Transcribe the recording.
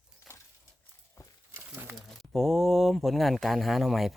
ผมผลงานการหาหน่อไม้